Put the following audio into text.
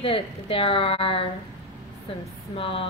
That there are some small